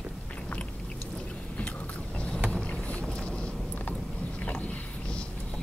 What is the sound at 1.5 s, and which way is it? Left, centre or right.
Vehicle, left.